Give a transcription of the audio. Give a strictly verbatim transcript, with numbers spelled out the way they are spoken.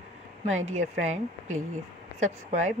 My dear friend, please subscribe.